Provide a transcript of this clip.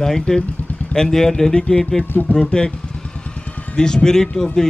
United, and they are dedicated to protect the spirit of the